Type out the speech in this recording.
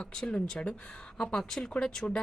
పక్షులు ఉంచాడు. ఆ పక్షులు కూడా చూడడానికి.